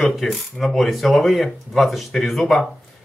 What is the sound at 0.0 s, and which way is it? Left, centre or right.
Speech, centre.